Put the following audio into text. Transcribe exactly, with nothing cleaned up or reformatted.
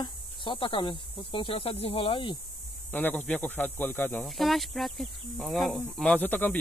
Só tacar mesmo. Quando chegar, só desenrolar aí. Não é um negócio bem acochado com alicate não. Fica mais prático. Não, não, mas outra gambiarra.